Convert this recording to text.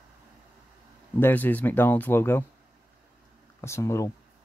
There's his McDonald's logo. Got some little